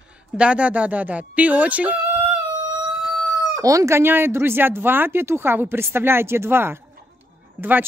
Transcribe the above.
Да. Ты очень... Он гоняет, друзья, два петуха. Вы представляете, два. Два.